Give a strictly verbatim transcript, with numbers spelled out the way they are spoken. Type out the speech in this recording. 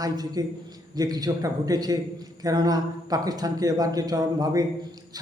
থেকে যে কিছু একটা ঘটেছে, কেননা পাকিস্তানকে এবার যে চরমভাবে।